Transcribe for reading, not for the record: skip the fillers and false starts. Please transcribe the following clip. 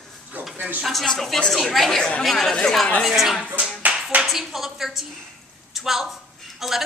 Go, finish. Counting down from 15, right here. Hang on at the top. 15, 14, pull up 13, 12, 11.